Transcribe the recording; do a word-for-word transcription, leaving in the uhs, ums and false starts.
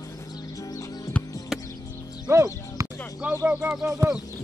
Go! Go, go, go, go, go!